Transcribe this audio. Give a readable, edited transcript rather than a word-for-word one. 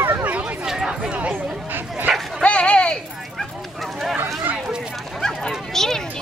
Hey, hey! He didn't.